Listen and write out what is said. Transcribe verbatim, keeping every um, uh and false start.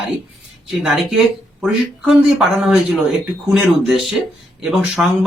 সেই নারীকে প্রশিক্ষণ দিয়ে পাঠানো হয়েছিল একটি খুনের উদ্দেশ্যে এবং সংবাদ।